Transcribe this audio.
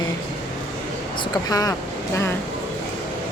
สุขภาพนะคะ